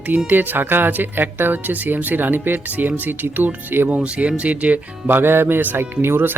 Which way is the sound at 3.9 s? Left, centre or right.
Centre.